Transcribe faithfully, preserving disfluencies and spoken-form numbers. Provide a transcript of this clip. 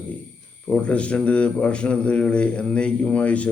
Protestant പാഷണ്ഡതകളെ എന്നേക്കുമായി.